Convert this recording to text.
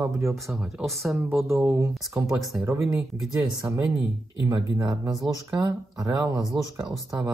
Bude obsahovať 8 bodov z komplexnej roviny, kde sa mení imaginárna zložka a reálna zložka ostáva.